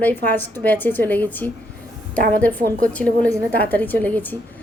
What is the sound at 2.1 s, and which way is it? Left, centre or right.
Speech, right.